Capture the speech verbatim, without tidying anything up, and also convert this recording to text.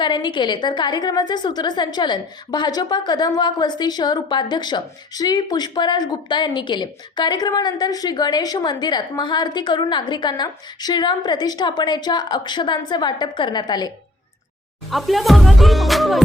यांनी केले, तर कार्यक्रमाचे सूत्रसंचालन भाजपा कदमवाक वस्ती शहर उपाध्यक्ष श्री पुष्पराज गुप्ता यांनी केले. कार्यक्रमानंतर श्री गणेश मंदिरात महाआरती करून नागरिकांना श्रीराम प्रतिष्ठापनेच्या अक्षदांचे वाटप करण्यात आले. आपल्या भागातील.